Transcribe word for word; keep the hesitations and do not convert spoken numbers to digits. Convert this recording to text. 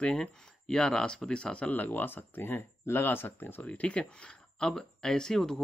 हैं या राष्ट्रपति शासन लगवा सकते हैं, लगा सकते हैं, सॉरी, ठीक है। अब ऐसे उद्घोषणा।